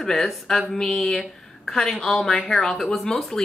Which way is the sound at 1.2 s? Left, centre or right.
Centre.